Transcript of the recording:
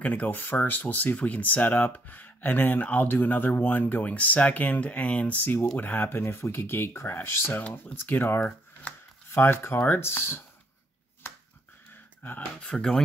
Going to go first. We'll see if we can set up, and then I'll do another one going second and see what would happen if we could Gatecrash. So let's get our 5 cards for going.